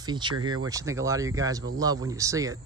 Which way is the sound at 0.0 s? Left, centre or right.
Centre.